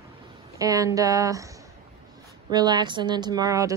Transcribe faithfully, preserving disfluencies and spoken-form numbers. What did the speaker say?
And, uh, relax, and then tomorrow I'll just